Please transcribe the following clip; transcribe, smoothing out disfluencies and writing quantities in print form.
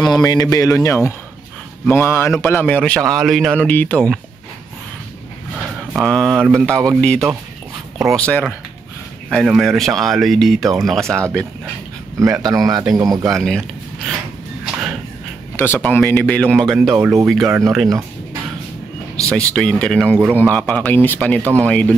Mga minibelo niya, oh. Mga ano pala, meron siyang alloy na ano dito. Ano bang tawag dito? Crosser. Ayun, oh, meron siyang alloy dito, oh, nakasabit. May tanong natin kung magkano yan. Ito sa pang minibelong maganda, oh, Louis Garno rin, oh. Size 20 rin ang gulong. Makapakakinis pa nito mga idol.